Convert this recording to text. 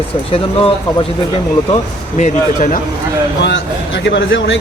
সেজন্য প্রবাসীদেরকে মূলত মেয়ে দিতে চায় না। একেবারে যে অনেক।